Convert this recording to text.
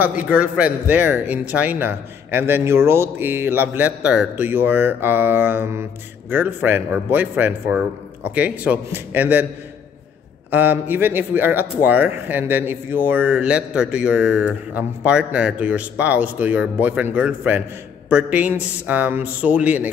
Have a girlfriend there in China, and then you wrote a love letter to your girlfriend or boyfriend for, okay, so and then even if we are at war, and then if your letter to your partner, to your spouse, to your boyfriend, girlfriend pertains solely and